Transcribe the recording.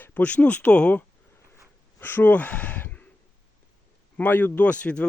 Почну з того, що маю досвід.